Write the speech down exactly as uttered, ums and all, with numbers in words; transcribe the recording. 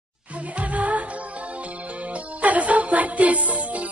Have you ever, ever felt like this?